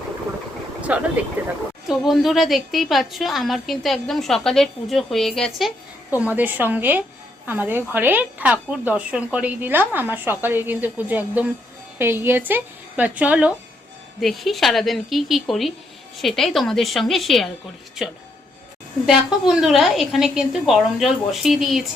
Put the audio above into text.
চলো দেখতে থাকো। তো বন্ধুরা দেখতেই পাচ্ছ আমার কিন্তু একদম সকালের পুজো হয়ে গেছে। তোমাদের সঙ্গে আমাদের ঘরে ঠাকুর দর্শন করেই দিলাম। আমার সকালের কিন্তু পুজো একদম হয়ে গিয়েছে। বা চলো দেখি সারাদিন কি কি করি সেটাই তোমাদের সঙ্গে শেয়ার করি। চলো দেখো বন্ধুরা, এখানে কিন্তু গরম জল বসিয়ে দিয়েছি।